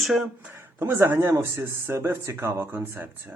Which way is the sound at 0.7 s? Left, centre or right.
Right.